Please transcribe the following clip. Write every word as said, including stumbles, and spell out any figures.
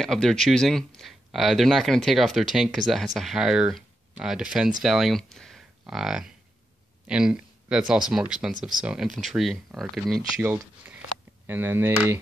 Of their choosing. Uh, they're not gonna take off their tank 'cause that has a higher, uh, defense value. Uh, and that's also more expensive, so infantry are a good meat shield. And then they